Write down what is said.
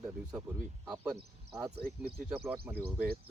दिवसापूर्वी आपण आज एक मिरचीच्या प्लॉटमध्ये उभे आहेत.